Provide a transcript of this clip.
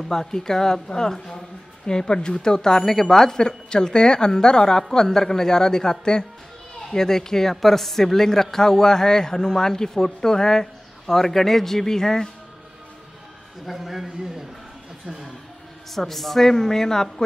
बाकी का यहीं पर जूते उतारने के बाद फिर चलते हैं अंदर और आपको अंदर का नज़ारा दिखाते हैं। ये देखिए यहाँ पर शिवलिंग रखा हुआ है, हनुमान की फ़ोटो है और गणेश जी भी हैं। सबसे मेन आपको